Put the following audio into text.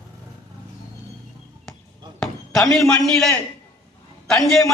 தமிழ் மண்ணிலே தஞ்சை.